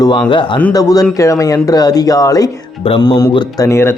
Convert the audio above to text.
சொல்லுவாங்க. அந்த புதன்கிழமை அன்று அதிகாலை பிரம்ம முகூர்த்த நேரத்தில்.